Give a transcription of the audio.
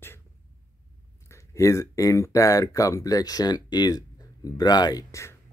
His entire complexion is bright.